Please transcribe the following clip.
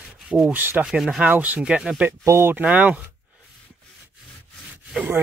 All stuck in the house and getting a bit bored now.